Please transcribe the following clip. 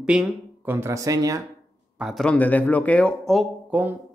PIN, contraseña, patrón de desbloqueo o con